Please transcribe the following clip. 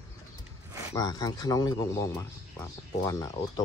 បាទខាងក្នុងនេះបងបងបាទប្រព័ន្ធ auto។